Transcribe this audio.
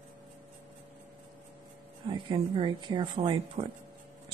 I can very carefully put